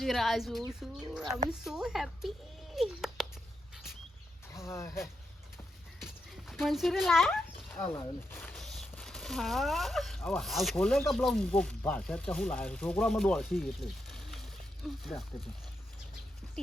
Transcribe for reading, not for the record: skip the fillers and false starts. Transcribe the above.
રાહ જોઉં છું. I am so happy. Manchurian લાયા? આ લાવ્યો લે. હા. હવે હાલ ખોલે કે પેલા કોક ભાષા કે હું લાવ્યો, છોકરામાં દોડશી એટલે. લે, તે.